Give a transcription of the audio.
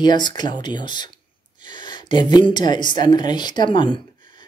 Claudius. Der Winter ist ein rechter Mann.